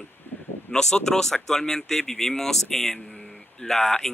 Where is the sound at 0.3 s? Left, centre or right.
Left.